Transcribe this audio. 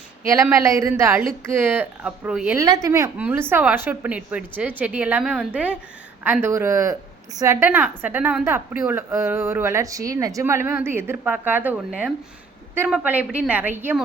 இலை மேலே இருந்த அழுக்கு அப்புறம் எல்லாத்தையுமே முழுசாக வாஷ் அவுட் பண்ணிட்டு போயிடுச்சு. செடி எல்லாமே வந்து அந்த ஒரு சடனாக வந்து அப்படி ஒரு வளர்ச்சி நிஜமாலுமே வந்து எதிர்பார்க்காத ஒன்று. திரும்ப பழையபடி நிறைய.